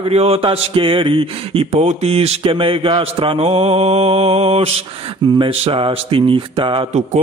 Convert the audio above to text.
Άγριο τ' ασκέρι, ιππότης και μέγας τρανός, μέσα στη νύχτα του.